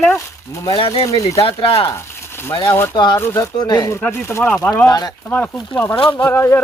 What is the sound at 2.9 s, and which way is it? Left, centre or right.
Speech, left.